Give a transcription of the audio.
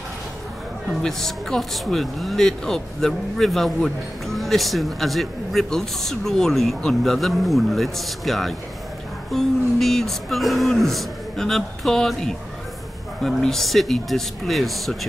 And with Scotswood lit up, the river would glisten as it rippled slowly under the moonlit sky. Who needs balloons and a party when me city displays such